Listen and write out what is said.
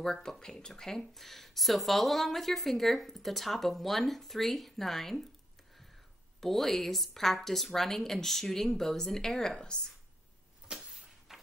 Workbook page, okay? So follow along with your finger at the top of 139. Boys practice running and shooting bows and arrows.